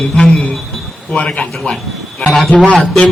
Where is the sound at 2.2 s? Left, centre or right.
Centre.